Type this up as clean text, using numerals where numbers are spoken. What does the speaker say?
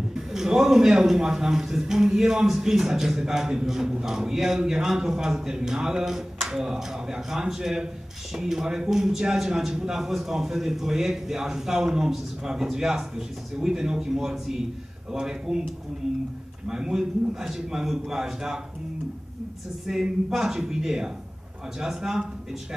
Rolul meu, nu atât am vrut să spun, eu am scris această carte împreună cu Gabriel, era într-o fază terminală, avea cancer și oarecum ceea ce la început a fost ca un fel de proiect de a ajuta un om să supraviețuiască și să se uite în ochii morții, oarecum cu mai mult, nu aș zice cu mai mult curaj, dar să se împace cu ideea aceasta, deci.